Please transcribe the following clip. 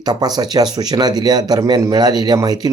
तपासाच्या सूचना दिल्या. दरम्यान मिळालेल्या माहिती.